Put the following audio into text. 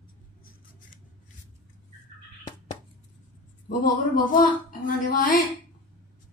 Bobo, bobo, bobo, nanti wae.